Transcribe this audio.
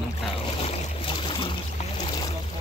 Ng tao.